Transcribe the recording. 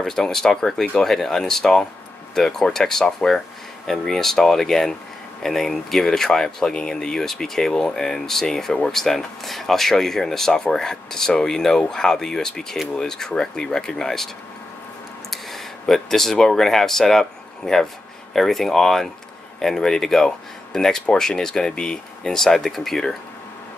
Don't install correctly, go ahead and uninstall the Cortex software and reinstall it again, and then give it a try of plugging in the USB cable and seeing if it works then. I'll show you here in the software so you know how the USB cable is correctly recognized. But this is what we're going to have set up. We have everything on and ready to go. The next portion is going to be inside the computer.